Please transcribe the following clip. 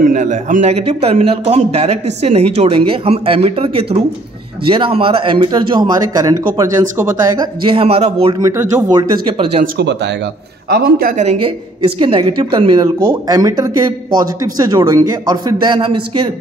Terminal है, हम negative terminal को हम डायरेक्ट इससे नहीं जोड़ेंगे, हम एमीटर के थ्रू, ये रहा हमारा एमीटर जो हमारे करंट को प्रेजेंस को बताएगा, ये है हमारा वोल्टमीटर जो वोल्टेज के प्रेजेंस को बताएगा। अब हम क्या करेंगे, इसके नेगेटिव टर्मिनल को एमीटर के पॉजिटिव से जोड़ेंगे और फिर then हम इसके